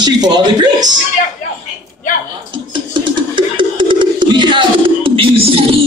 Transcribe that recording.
For all the Greeks. We have music.